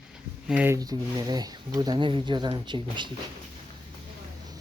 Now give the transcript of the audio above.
Hey gidi günlere. Burada ne videolarını çekmiştik.